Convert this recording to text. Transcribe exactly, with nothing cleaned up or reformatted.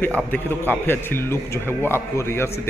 आप देखें तो काफ़ी अच्छी लुक जो है वो आपको रियर से।